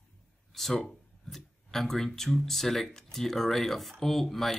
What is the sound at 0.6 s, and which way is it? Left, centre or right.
Speech, centre.